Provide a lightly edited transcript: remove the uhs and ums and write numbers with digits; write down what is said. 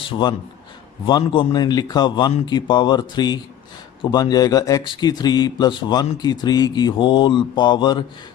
1, 1 को हमने लिखा 1 की पावर 3, तो बन जाएगा x की 3 प्लस 1 की 3 की होल पावर।